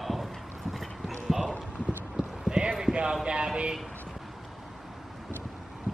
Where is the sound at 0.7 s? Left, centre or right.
Centre.